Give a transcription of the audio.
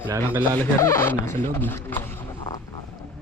Kilalang kilala siya rito, nasa loob na.